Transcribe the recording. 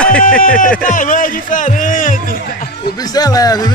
É diferente. O bicho é leve, viu?